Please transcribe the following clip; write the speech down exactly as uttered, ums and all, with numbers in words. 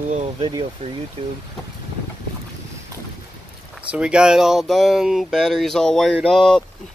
A little video for YouTube. So we got it all done, batteries all wired up.